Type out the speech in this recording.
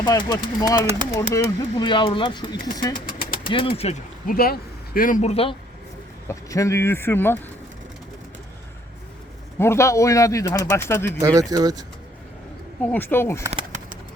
Arabayı götürdüm, ona verdim. Orada öldü. Bunu yavrular şu ikisi yeni uçacak. Bu da benim burada bak kendi yüzüm var. Burada oynadıydı hani başladıydı. Evet. Bu kuş da o kuş.